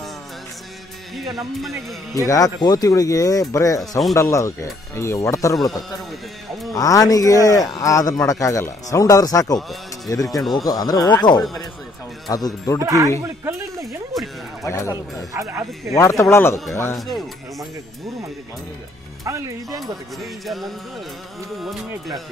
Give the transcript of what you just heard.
ಈಗ ನಮ್ಮ ಮನೆಗೆ ಈಗ ಕೋತಿಗಳಿಗೆ ಬರೇ ಸೌಂಡ್ ಅಲ್ಲ, ಅದಕ್ಕೆ ಈಗ ಹೊಡ್ತರ ಬೀಳ್ತದೆ. ಆನೆಗೆ ಅದನ್ನ ಮಾಡೋಕ್ಕಾಗಲ್ಲ, ಸೌಂಡ್ ಆದ್ರೆ ಸಾಕು ಅವಕ್ಕೆ, ಎದ್ರಿಕೊಂಡು ಹೋಗ ಅಂದ್ರೆ ಹೋಗವು. ಅದು ದೊಡ್ಡ ಕಿವಿ ಕಲ್ಲಿಂದ ಹೆಂಗ್ ಹೊಡಿತೀವಿ? ಅದಕ್ಕೆ ಹೊಡ್ತ ಬಿಡಲ್ಲ ಅದಕ್ಕೆ. ಮಂಗಗೆ, ಮೂರು ಮಂಗಗೆ. ಆಮೇಲೆ ಇದೇನು ಗೊತ್ತಿದೆ, ಈಗ ನಂದು ಇದು ಒಂದನೇ ಗ್ಲಾಸ್.